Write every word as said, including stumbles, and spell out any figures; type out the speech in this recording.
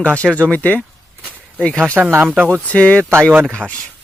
ঘাসের জমিতে। এই ঘাসটার নামটা হচ্ছে তাইওয়ান ঘাস।